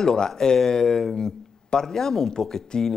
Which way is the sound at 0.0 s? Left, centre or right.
Centre.